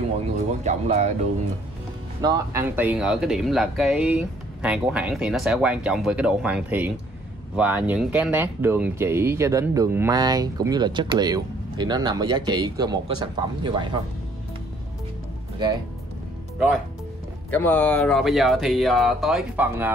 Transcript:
Mọi người, quan trọng là đường nó ăn tiền ở cái điểm là cái hàng của hãng thì nó sẽ quan trọng về cái độ hoàn thiện và những cái nét đường chỉ cho đến đường may cũng như là chất liệu thì nó nằm ở giá trị của một cái sản phẩm như vậy thôi. Ok, rồi cảm ơn. Rồi bây giờ thì tới cái phần.